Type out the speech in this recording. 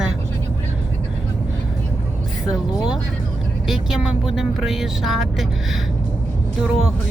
Село, яке ми будемо проїжджати дорогою.